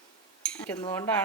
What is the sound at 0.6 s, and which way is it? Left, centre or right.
Speech, centre.